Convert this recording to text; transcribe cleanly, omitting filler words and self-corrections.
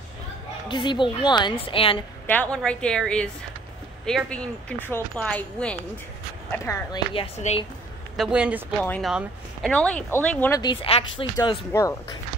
Gazebo ones, and that one right there is, they are being controlled by wind, apparently. Yes, so the wind is blowing them. And only one of these actually does work.